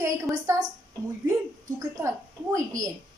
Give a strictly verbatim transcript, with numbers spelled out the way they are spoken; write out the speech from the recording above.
¿Cómo estás? Muy bien. ¿Tú qué tal? Muy bien.